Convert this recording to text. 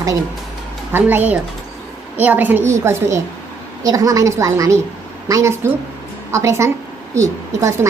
छपाइदिउँ। Formula यही हो, A operation E equals to A। एको ठाउँमा -2 हालौँ हामी, -2 operation E equals to।